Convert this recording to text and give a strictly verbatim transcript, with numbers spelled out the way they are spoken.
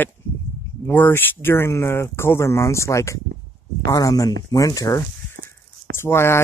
Worse during the colder months like autumn and winter. That's why I